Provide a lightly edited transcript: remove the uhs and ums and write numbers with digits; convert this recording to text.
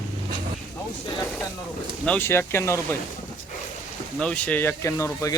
991 रुपये. 991 रुपये, 991 रुपये.